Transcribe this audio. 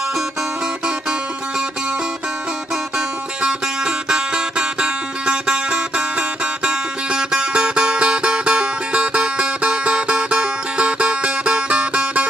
(no speech)